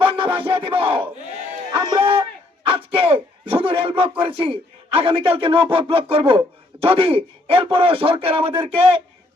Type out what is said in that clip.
বন্যা ভাসিয়ে দিব। আমরা আজকে শুধু রেল ব্লক করেছি, আগামীকালকে নৌপথ ব্লক করব। যদি এরপরও সরকার আমাদেরকে